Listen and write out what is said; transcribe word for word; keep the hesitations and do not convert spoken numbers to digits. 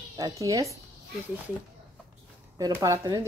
Aquí es. dieciséis. Pero para tener